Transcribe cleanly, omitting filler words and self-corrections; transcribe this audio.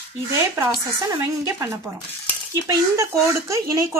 இதே ப்ராசஸை நம்ம இங்கே பண்ண போகிறோம். இப்போ இந்த கோடுக்கு இணை.